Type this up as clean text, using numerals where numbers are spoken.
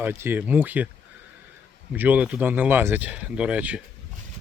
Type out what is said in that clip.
А ті мухи, бджоли туди не лазять, до речі.